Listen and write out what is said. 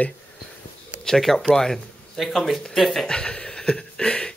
Check out Brian. They call me Tiffy.